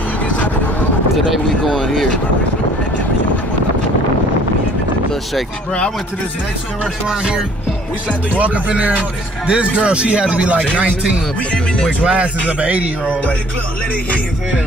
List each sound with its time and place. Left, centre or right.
1.8 s speech: centre
7.1 s speech: right
8.4 s music: right
9.5 s speech: right
12.0 s music: right